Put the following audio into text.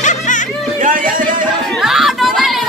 Ya. No, no, dale.